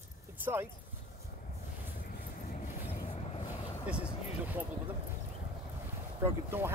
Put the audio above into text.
Inside, this is the usual problem with them. Broken door.